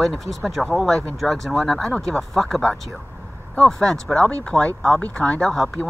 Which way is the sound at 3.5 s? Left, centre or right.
Centre.